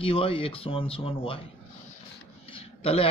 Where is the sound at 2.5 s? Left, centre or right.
Left.